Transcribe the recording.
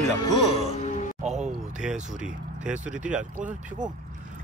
Good. 어우, 대수리들이 아주 꽃을 피고.